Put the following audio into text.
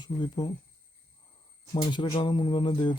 ഇപ്പോൾ മനുഷ്യരെക്കാളും മുൻഗണന ദൈവത്തിന്.